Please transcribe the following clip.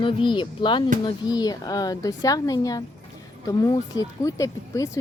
Нові плани, нові досягнення. Тому слідкуйте, підписуйтесь.